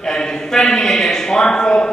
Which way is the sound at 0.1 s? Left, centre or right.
Centre.